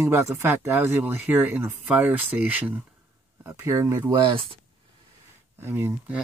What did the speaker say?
About the fact that I was able to hear it in a fire station up here in Midwest. I mean,